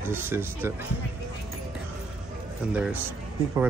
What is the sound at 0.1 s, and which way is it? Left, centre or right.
Speech, centre.